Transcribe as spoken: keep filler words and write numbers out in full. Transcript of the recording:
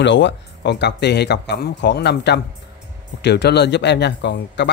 Đủ á. Còn cọc tiền thì cọc tầm khoảng năm trăm, một triệu trở lên giúp em nha. Còn các bác.